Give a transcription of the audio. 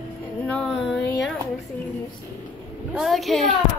No, you're not missing this. Okay.